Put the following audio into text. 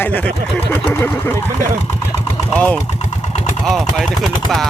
เลย เอา เอาไปจะขึ้นหรือเปล่า